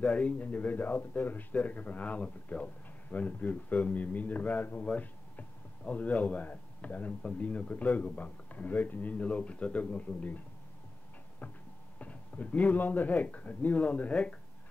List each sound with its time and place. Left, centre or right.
0.0 s speech: left
12.0 s speech: left